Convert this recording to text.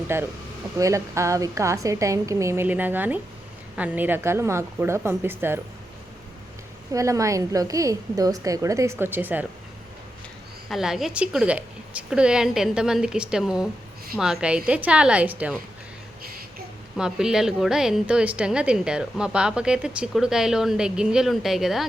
ఉంటారు. ఒకవేళ అవి కాసే టైంకి మేము వెళ్ళినా కానీ అన్ని రకాలు మాకు కూడా పంపిస్తారు. ఇవాళ మా ఇంట్లోకి దోసకాయ కూడా తీసుకొచ్చేసారు. అలాగే చిక్కుడుకాయ. చిక్కుడుకాయ అంటే ఎంతమందికి ఇష్టము? మాకైతే చాలా ఇష్టము. మా పిల్లలు కూడా ఎంతో ఇష్టంగా తింటారు. మా పాపకైతే చిక్కుడుకాయలో ఉండే గింజలు ఉంటాయి కదా,